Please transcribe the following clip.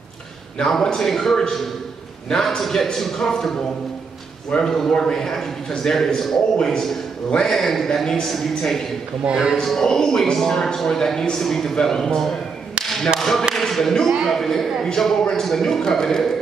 Now I want to encourage you not to get too comfortable wherever the Lord may have you, because there is always land that needs to be taken. Come on. There is always territory that needs to be developed. Come on. Now jumping into the new covenant, we jump over into the new covenant.